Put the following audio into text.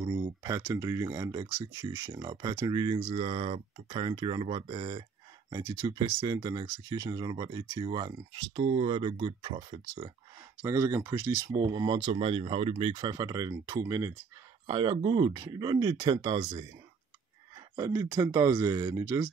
Pattern reading and execution. Our pattern readings are currently around about 92% and execution is around about 81. Still at a good profit. So as long as we can push these small amounts of money, how do you make 500 in 2 minutes? Ah, you're good. You don't need 10,000. I need 10,000. You just